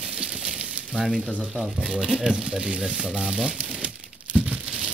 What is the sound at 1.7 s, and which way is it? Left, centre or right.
Speech, centre.